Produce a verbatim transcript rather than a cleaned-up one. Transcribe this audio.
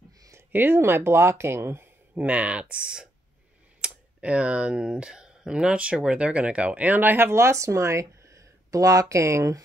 These are my blocking mats, and I'm not sure where they're gonna go. And I have lost my blocking.